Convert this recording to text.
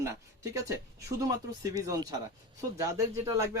না, ঠিক আছে, শুধুমাত্র সিবি জোন ছাড়া। সো যাদের যেটা লাগবে।